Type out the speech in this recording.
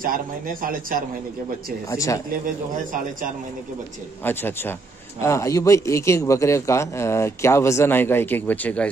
4 महीने 4.5 महीने के बच्चे हैं। अच्छा। निकले हुए जो है 4.5 महीने के बच्चे। अच्छा। अयूब भाई, एक एक बकरे का क्या वजन आएगा एक एक बच्चे का?